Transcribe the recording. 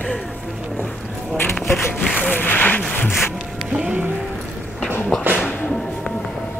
今日から。